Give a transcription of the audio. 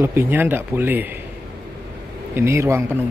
Lebihnya ndak boleh. Ini ruang penumpang.